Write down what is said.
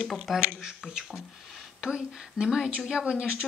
Попереду шпичку. Той, не маючи уявлення, що